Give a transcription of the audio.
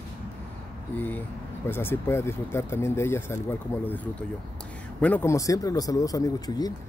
Y pues así pueda disfrutar también de ellas al igual como lo disfruto yo. Bueno, como siempre, los saludo su amigo Chuyín.